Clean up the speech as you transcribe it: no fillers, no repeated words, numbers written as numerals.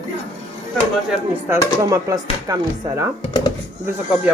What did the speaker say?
Pełnoziarnista z dwoma plasterkami sera.